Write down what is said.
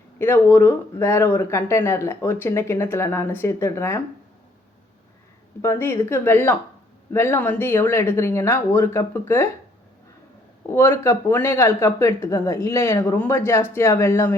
இதை வேறு ஒரு கண்டெய்னரில், ஒரு சின்ன கிண்ணத்தில் நான் சேர்த்துடுறேன். இப்போ வந்து இதுக்கு வெல்லம் வந்து எவ்வளோ எடுக்கிறீங்கன்னா ஒரு கப்புக்கு ஒரு கப், 1.25 கப்பு எடுத்துக்கோங்க. இல்லை எனக்கு ரொம்ப ஜாஸ்தியாக வெல்லம்.